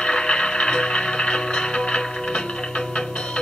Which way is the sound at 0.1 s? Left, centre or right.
Centre.